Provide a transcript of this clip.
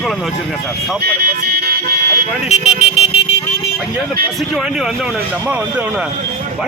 குழந்தை வச்சிருக்கேன் சார். சாப்பாடு பசி, அது வேண்டி அங்கேருந்து பசிக்கு வேண்டி வந்தவனை இந்த அம்மா வந்து அவனை.